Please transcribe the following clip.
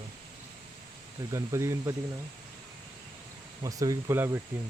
तर गणपती गणपती ना मस्तपैकी फुला भेटतील.